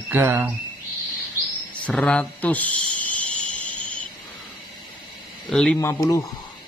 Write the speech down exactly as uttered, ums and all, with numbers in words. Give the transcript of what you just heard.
Harga seratus lima puluh.